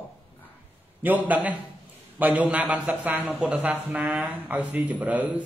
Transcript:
ញោមដឹងទេបើញោមណាបានសិក្សាក្នុងពុទ្ធសាសនាឲ្យស៊ីជម្រៅ។